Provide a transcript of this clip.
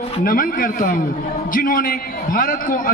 नमन करता हूँ, जिन्होंने भारत को।